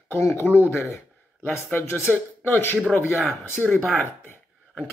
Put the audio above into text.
Concludere la stagione. Se noi ci proviamo, si riparte. Anche.